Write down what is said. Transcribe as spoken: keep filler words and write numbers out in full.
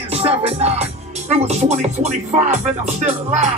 Seven nine. It was twenty twenty-five and I'm still alive.